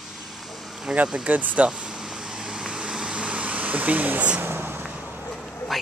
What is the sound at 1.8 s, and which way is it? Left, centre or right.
Vehicle, centre.